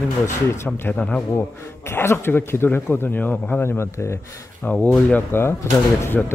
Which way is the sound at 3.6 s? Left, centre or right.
Left.